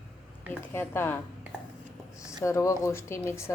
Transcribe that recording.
इथे आता सर्व गोष्टी मिक्सर.